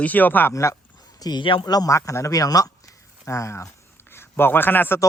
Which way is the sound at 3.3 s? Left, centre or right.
Left.